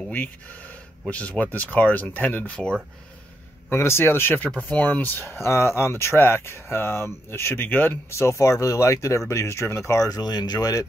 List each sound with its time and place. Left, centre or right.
1.1 s speech: centre
3.7 s speech: left
4.6 s speech: left
5.2 s speech: left
8.1 s speech: left